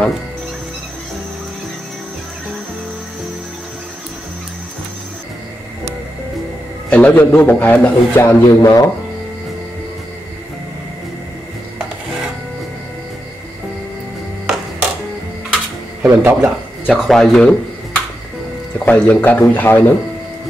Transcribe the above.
ឥឡូវយើងដួសបង្អែមដាក់ក្នុងចានយើងមកហើយបន្ទាប់ដាក់ចាខ្វៃយើងកាត់រួចហើយហ្នឹង។